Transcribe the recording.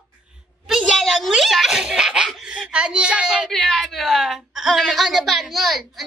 Plizyè lang, wi. Chak fanm plen ladan la. An espanyòl, an